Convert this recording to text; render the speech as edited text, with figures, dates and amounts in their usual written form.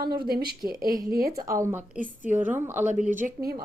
Nur demiş ki ehliyet almak istiyorum. Alabilecek miyim?